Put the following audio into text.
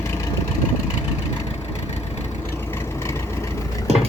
(no speech)